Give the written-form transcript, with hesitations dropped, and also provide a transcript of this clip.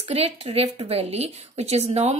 Great Rift Valley, which is